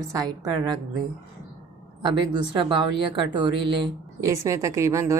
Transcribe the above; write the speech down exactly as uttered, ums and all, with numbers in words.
Side पर रख दें। अब एक दूसरा बाउल या कटोरी लें। इसमें तकरीबन दो।